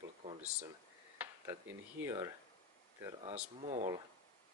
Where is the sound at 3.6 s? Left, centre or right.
Right.